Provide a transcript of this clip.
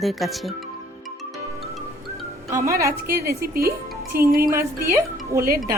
কাছে। আমার আজকের রেসিপি চিংড়ি মাছ দিয়ে ওলের ডাল।